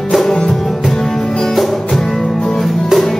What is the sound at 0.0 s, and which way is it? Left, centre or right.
Music, centre.